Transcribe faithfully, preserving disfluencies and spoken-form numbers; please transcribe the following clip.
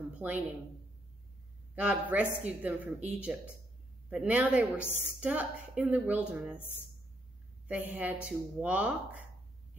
Complaining. God rescued them from Egypt, but now they were stuck in the wilderness. They had to walk.